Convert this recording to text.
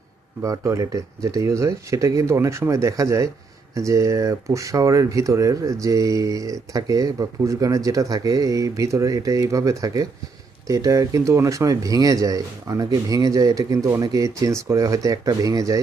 বা টয়লেটে যেটা ইউজ হয়, সেটা কিন্তু অনেক সময় দেখা যায় যে পুশ শাওয়ারের ভিতরের যেই থাকে বা পুশ গানের যেটা থাকে এই ভিতরে এটা এইভাবে থাকে। তো এটা কিন্তু অনেক সময় ভেঙে যায়, অনেকে ভেঙে যায়, এটা কিন্তু অনেকে চেঞ্জ করে, হয়তো একটা ভেঙে যায়।